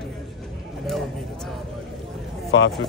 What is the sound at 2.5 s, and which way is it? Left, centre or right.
Speech, left.